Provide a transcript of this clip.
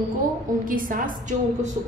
उनको उनकी सास जो उनको